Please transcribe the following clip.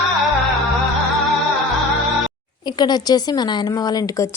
ఇక్కడ వచ్చేసి మా నాయనమ్మ వాళ్ళ ఇంటికి.